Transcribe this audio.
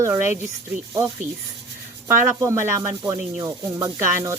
Registry Office para po malaman po ninyo kung magkano.